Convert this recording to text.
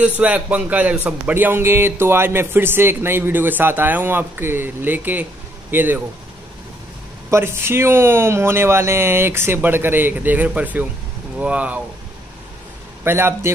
Swag Pankaj, सब बढ़िया होंगे। तो आज मैं फिर से एक नई वीडियो के साथ आया हूँ आपके लेके। ये देखो परफ्यूम होने वाले हैं एक से बढ़कर एक। देख रहे हो परफ्यूम, वाह। पहले आप देखो।